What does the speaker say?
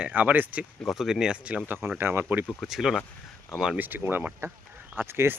আবার এসছি, গতদিন নিয়ে আসছিলাম, তখন ওটা আমার পরিপক্ক ছিল না আমার মিষ্টি কুমড়ার মাঠটা। আজকে।